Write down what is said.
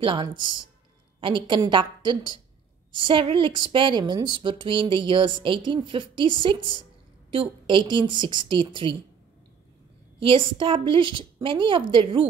plants, and he conducted several experiments between the years 1856 to 1863. He established many of the